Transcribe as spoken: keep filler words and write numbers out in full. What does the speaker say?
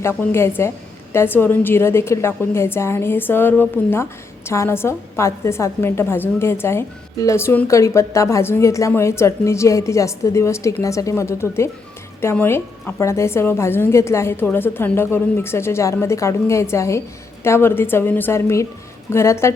टाकून घ्यायचं आहे. त्याचवरून जिरं देखील टाकून घ्यायचं आहे आणि हे सर्व पुन्हा छान असं पाच ते सात मिनटं भाजून घ्यायचं आहे. लसूण कढीपत्ता भाजून घेतल्यामुळे चटणी जी आहे ती जास्त दिवस टिकण्यासाठी मदत होते. त्यामुळे आपण आता हे सर्व भाजून घेतलं आहे. थोडंसं थंड करून मिक्सरच्या जारमध्ये काढून घ्यायचं आहे. त्यावरती चवीनुसार मीठ, घरातला.